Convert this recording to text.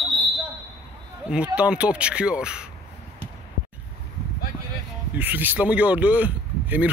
Umut'tan top çıkıyor. Yusuf İslam'ı gördü. Emir.